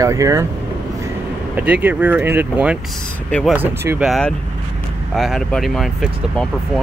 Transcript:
Out here, I did get rear-ended once. It wasn't too bad. I had a buddy of mine fix the bumper for